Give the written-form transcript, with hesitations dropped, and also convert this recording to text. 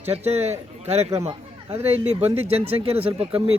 ಚರ್ಚೆ ಕಾರ್ಯಕ್ರಮ. ಆದರೆ ಇಲ್ಲಿ ಬಂದಿದ್ದ ಜನಸಂಖ್ಯೆನೂ ಸ್ವಲ್ಪ ಕಮ್ಮಿ.